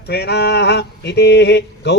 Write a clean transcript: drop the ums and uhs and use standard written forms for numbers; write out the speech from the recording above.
త్వేనాః ఇతి.